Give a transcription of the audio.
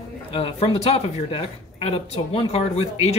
From the top of your deck, add up to one card with Agent.